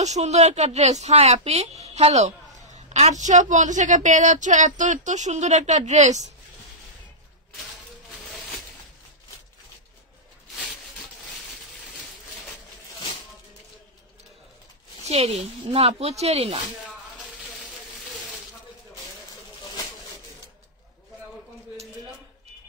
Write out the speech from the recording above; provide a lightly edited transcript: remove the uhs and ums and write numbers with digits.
সুন্দর একটা ড্রেস। হ্যাঁ আপি, হ্যালো, 850 টাকা পেয়ে যাচ্ছ এত এত সুন্দর একটা ড্রেস। চেরি না আপু, চেরি না।